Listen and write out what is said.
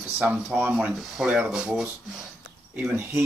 For some time, wanting to pull out of the horse. Even he